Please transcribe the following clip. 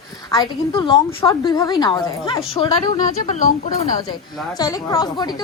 আর এটা কিন্তু long short দুইভাবেই নেওয়া যায়। হ্যাঁ, শোল্ডারেও নেওয়া যায় বা লং করেও নেওয়া যায়, চাইলে ক্রস বডিতেও।